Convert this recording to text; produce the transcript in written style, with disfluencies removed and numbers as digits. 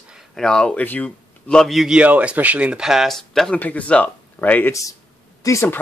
You know, if you love Yu-Gi-Oh, especially in the past, definitely pick this up, right? It's decent.